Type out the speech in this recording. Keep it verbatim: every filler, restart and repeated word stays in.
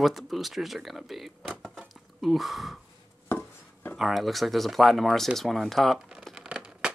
What the boosters are gonna be. Ooh. All right, looks like there's a Platinum Arceus one on top.